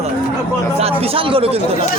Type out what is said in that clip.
জাত বিশাল গরু কিন্তু।